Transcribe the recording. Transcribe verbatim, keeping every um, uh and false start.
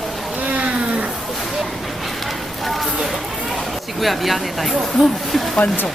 지구야 미안해 나 이거. 완전.